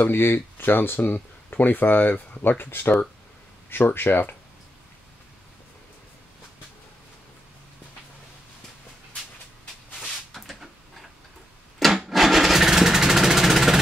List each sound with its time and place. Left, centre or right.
0.1 s speech: left
9.9 s a sound: centre
12.1 s engine starting: centre